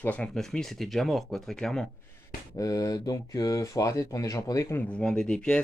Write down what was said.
69 000, c'était déjà mort, quoi, très clairement. Donc, faut arrêter de prendre les gens pour des cons. Vous vendez des pièces.